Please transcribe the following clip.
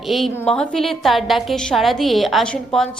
এই মাহফিলে তার ডাকে সাড়া দিয়ে আসেন।